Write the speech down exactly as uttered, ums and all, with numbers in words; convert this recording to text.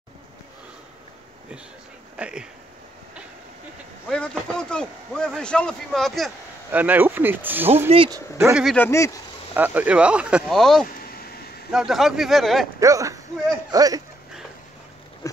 Is. Hey. Moet je even op de foto? Moet je even een selfie maken? Uh, nee, hoeft niet. Hoeft niet? Durf je dat niet? Uh, jawel. Oh. Nou, dan ga ik weer verder, hè. Jo. Doei, hè. Hoi.